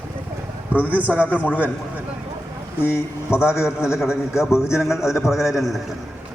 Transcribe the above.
പ്രതിനിധി സഖാക്കൾ മുഴുവൻ ഈ പതാക ഉയർത്തുന്നതിൽ കടങ്ങിക്കുക, ബഹുജനങ്ങൾ അതിന്റെ പുറകിലായിട്ട് നിൽക്കുക.